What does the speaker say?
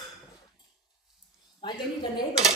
Weil wenn ich daneben